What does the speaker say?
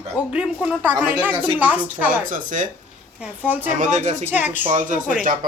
অগ্রিম কোনো টাকা নেই না, একদম লাস্ট কালার আছে। হ্যাঁ, ফলসের আমাদের কাছে কিছু ফলস আছে।